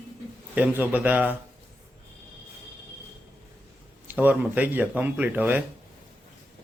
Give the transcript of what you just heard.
કેમ છો બધા? સવારમાં થઈ ગયા કમ્પ્લીટ હવે.